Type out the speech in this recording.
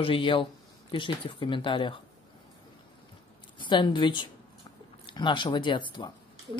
Ел? Пишите в комментариях. Сэндвич нашего детства.